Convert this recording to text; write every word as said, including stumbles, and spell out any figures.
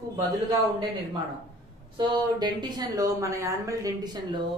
బదులుగా ఉండే నిర్మాణం. సో డెంటిషన్ లో, మన యానిమల్ డెంటిషన్ లో.